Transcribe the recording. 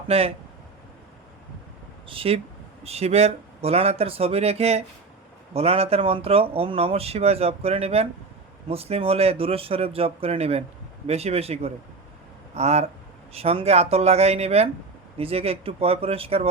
আপনি শিবের ভোলানাথের ছবি রেখে ভোলানাথের মন্ত্র ওম নমঃ শিবায় জপ করে নেবেন। মুসলিম হলে দুরূদ শরীফ জপ করে নেবেন বেশি বেশি করে, আর সঙ্গে আতর লাগাই নেবেন। নিজেকে একটু পরিষ্কার।